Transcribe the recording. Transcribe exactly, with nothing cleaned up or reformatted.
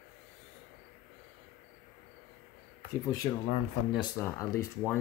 People should have learned from this uh, at least one.